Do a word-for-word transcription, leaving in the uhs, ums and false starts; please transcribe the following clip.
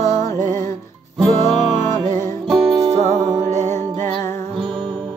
Falling, falling, falling down.